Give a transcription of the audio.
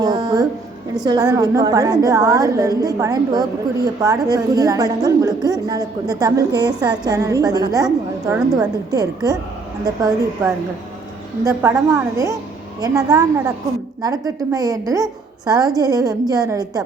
வகுப்பு என்று சொல்லக்கூடிய 11, 12, 6லிருந்து 12 வகுப்புக்குரிய பாடப்பகுதிகள் அனைத்தும் உங்களுக்கு இந்த தமிழ் KSR channel பதிவில் தொடர்ந்து வந்துக்கிட்டே இருக்குது. அந்த பகுதியை பாருங்கள். இந்த படமானது என்னதான் நடக்கும் நடக்கட்டுமே என்று சரோஜாதேவி எம்ஜிஆர் நடித்த.